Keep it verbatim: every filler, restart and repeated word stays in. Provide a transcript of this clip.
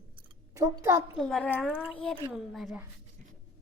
Çok tatlılar ha. Yerim onları.